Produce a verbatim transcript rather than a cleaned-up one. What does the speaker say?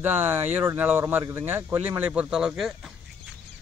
இதுதான் ஈரோடு நிலவரமாக இருக்குதுங்க. கொல்லிமலை பொறுத்தளவுக்கு.